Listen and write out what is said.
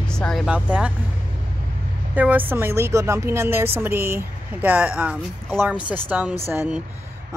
Sorry about that. There was some illegal dumping in there. Somebody got alarm systems and